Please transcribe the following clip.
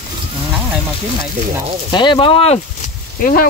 Nắng này mà kiếm này chứ nào. Thế bố ơi. Kiếm.